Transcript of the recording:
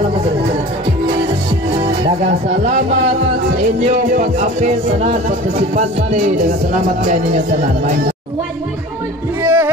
Daghang salamat sa inyong pag-apil tanan partisipante. Daghang salamat kay ninyo tanan.